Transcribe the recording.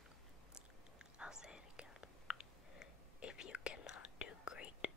I'll say it again. If you cannot do great